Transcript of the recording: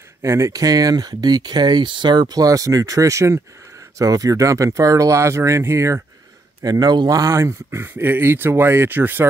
And it can decay surplus nutrition. So if you're dumping fertilizer in here and no lime, it eats away at your